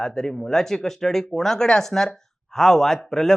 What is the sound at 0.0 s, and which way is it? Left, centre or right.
A man's voice, centre.